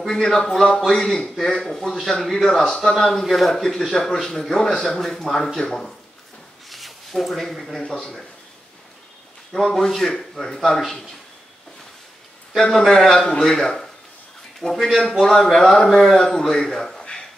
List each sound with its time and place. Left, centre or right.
0.0 s speech: centre
6.7 s a sound: centre
7.8 s speech: centre
9.5 s a man's voice: centre
12.5 s speech: centre